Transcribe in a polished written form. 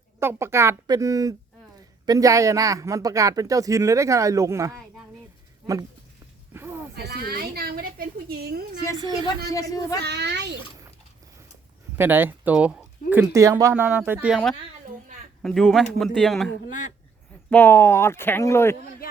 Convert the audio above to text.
ต้องประกาศเป็นใหญ่อะนะ มันประกาศเป็นเจ้าถิ่นเลยได้ขนาดไอ้หลงนะ ใช่ นางนี่ มัน อะไร นางไม่ได้เป็นผู้หญิง เสียชื่อเบิด เสียชื่อเบิด ผู้ชาย ไปไหนโต ขึ้นเตียงบ่ นอนๆ ไปเตียงไหม นะ อาหลงนะ มันอยู่ไหมบนเตียงนะ อยู่ขนาด ปอดแข็งเลย มันย